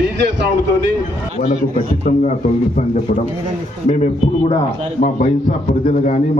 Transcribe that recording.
DJ sound తోని వాళ్ళకు ఖచ్చితంగా తొలగిస్తామని చెప్పడం. మేము ఎప్పుడు కూడా మా భైంసా ప్రజలు కానీ.